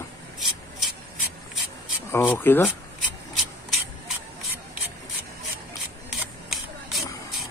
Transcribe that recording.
اهو كده.